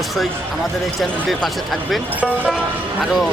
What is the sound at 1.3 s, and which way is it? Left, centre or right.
Speech, centre.